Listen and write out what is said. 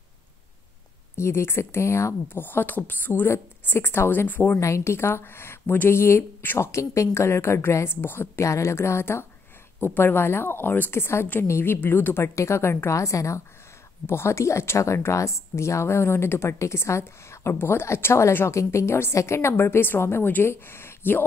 ये देख सकते हैं आप, बहुत खूबसूरत 6490 का मुझे ये shocking pink colour का ड्रेस बहुत प्यारा लग रहा था ऊपर वाला, और उसके साथ जो नेवी ब्लू दुपट्टे का कंट्रास्ट है ना, बहुत ही अच्छा कंट्रास्ट दिया हुआ है उन्होंने दुपट्टे के साथ, और बहुत अच्छा वाला शॉकिंग पिंक है। और सेकंड नंबर पे इस रॉ में मुझे ये।